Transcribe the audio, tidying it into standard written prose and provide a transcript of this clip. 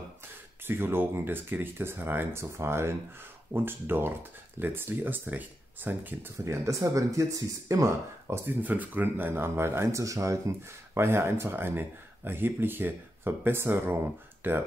Psychologen des Gerichtes hereinzufallen und dort letztlich erst recht sein Kind zu verlieren. Deshalb rentiert es sich immer, aus diesen 5 Gründen einen Anwalt einzuschalten, weil er einfach eine erhebliche Verbesserung der